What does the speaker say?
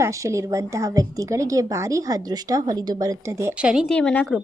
ರಾಶಿಯಲ್ಲಿರುವಂತಹ ವ್ಯಕ್ತಿಗಳಿಗೆ ಭಾರಿ ಅದೃಷ್ಟ ಒಲಿದು ಬರುತ್ತದೆ. ಶನಿದೇವನ.